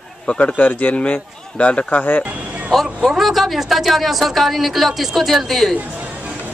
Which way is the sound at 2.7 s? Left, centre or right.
Centre.